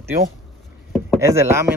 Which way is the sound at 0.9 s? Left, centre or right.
Centre.